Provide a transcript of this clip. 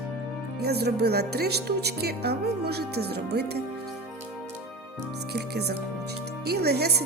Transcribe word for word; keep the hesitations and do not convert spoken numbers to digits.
Я зробила три штучки, а ви можете зробити скільки захочете. І легесенько.